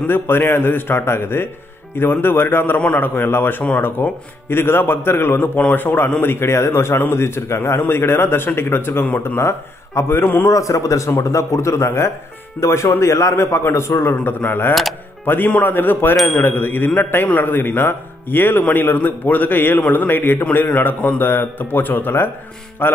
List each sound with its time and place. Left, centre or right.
0.0 s a man's voice: left
5.6 s a man's voice: left
10.5 s a man's voice: left
14.1 s a man's voice: left
14.7 s speech: centre
15.2 s a man's voice: left